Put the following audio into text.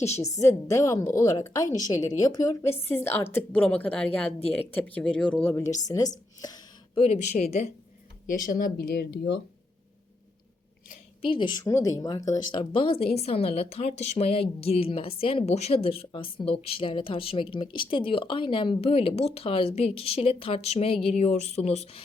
Kişi size devamlı olarak aynı şeyleri yapıyor ve siz de artık burama kadar geldi diyerek tepki veriyor olabilirsiniz. Böyle bir şey de yaşanabilir diyor. Bir de şunu diyeyim arkadaşlar, bazı insanlarla tartışmaya girilmez. Yani boşadır aslında o kişilerle tartışmaya girmek. İşte diyor aynen böyle bu tarz bir kişiyle tartışmaya giriyorsunuz.